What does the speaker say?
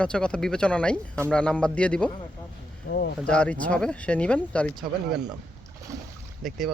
হচ্ছে কথা বিবেচনা নাই, আমরা নাম্বার দিয়ে দিব, যার ইচ্ছা হবে সে নেবেন, যার ইচ্ছা হবে নেবেন না। দেখতেই।